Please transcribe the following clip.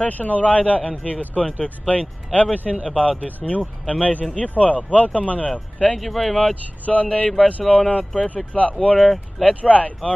Professional rider, and he is going to explain everything about this new amazing eFoil. Welcome, Manuel. Thank you very much. Sunday in Barcelona, perfect flat water. Let's ride. All